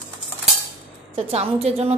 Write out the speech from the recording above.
তো চামচের জন্য।